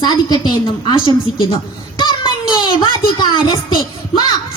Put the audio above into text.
സാധിക്കട്ടെ എന്നും ആശംസിക്കുന്നു. കർമ്മണ്യേ വാധികാരസ്തേ മാ.